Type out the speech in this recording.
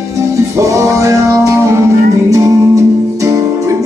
Falling on your knees.